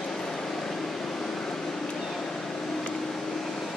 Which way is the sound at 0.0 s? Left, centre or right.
Centre.